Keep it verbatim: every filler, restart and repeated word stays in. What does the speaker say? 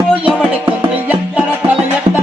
ఎవడికుంది ఎత్తర తల ఎత్తర.